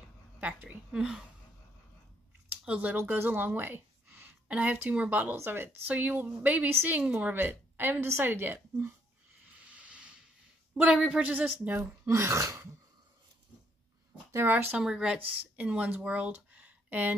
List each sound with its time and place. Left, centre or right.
0.4 s a woman's voice: right
2.6 s speech: centre
3.0 s a woman's voice: right
4.5 s a woman's voice: right
5.3 s a woman's voice: right
9.7 s a sound: centre
10.7 s a woman's voice: centre
12.1 s throat clearing: right
14.3 s a woman's voice: right
14.8 s speech: centre
15.1 s speech: right